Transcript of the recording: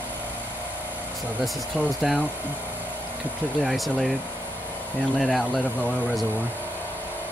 So this is closed down, completely isolated, inlet outlet of the oil reservoir.